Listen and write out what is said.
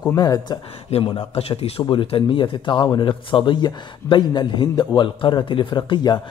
الحكومات لمناقشة سبل تنمية التعاون الاقتصادي بين الهند والقارة الإفريقية.